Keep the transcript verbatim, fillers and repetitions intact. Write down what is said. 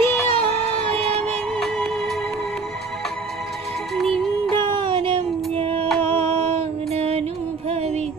നിന്ദാനം ഞാൻ അനുഭവി.